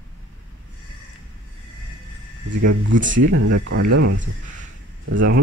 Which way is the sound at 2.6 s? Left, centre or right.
Right.